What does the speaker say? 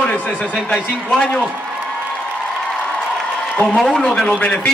De 65 años como uno de los beneficios.